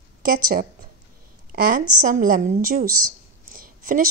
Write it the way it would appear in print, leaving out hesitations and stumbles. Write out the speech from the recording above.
ketchup and some lemon juice. Finish.